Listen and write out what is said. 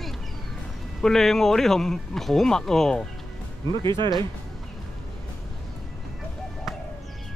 喂，靚喎，呢度好密喎，用得幾犀利。